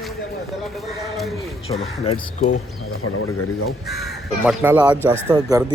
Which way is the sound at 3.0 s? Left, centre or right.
Left.